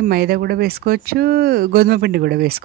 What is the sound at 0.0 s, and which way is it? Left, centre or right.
Speech, right.